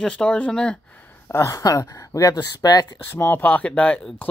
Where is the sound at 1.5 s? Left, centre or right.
Left.